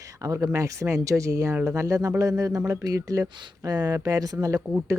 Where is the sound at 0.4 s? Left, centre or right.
Right.